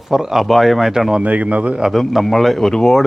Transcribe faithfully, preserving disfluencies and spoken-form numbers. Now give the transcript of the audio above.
Offer അബായമായിട്ടാണ് വന്നേക്കുന്നത്. അതും നമ്മളെ ഒരുപാട്.